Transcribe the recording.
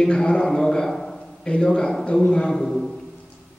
င်္ခါရလောက အဲ့လောကသုံးပါးကို။